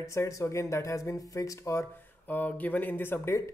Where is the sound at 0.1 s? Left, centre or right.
Left.